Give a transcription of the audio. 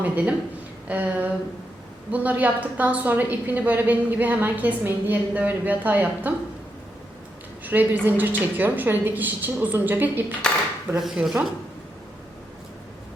Edelim. Bunları yaptıktan sonra ipini böyle benim gibi hemen kesmeyin. Diğerinde öyle bir hata yaptım. Şuraya bir zincir çekiyorum. Şöyle dikiş için uzunca bir ip bırakıyorum.